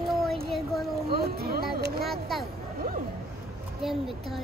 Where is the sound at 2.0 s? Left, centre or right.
Centre.